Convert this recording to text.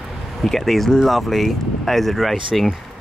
You get these lovely OZ Racing